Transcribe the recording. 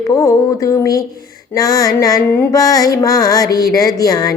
போதுமே, நான் அன்பாய் மாறிட தியானி.